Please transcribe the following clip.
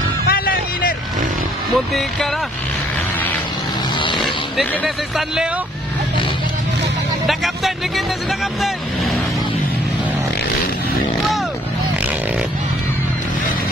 Hala, init. Muntik ka na. Dikit na si Stanley, oh. The captain, dikit na si the captain. Wow!